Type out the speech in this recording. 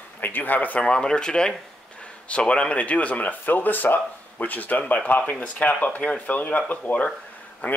I do have a thermometer today. So what I'm going to do is I'm going to fill this up, which is done by popping this cap up here and filling it up with water. I'm going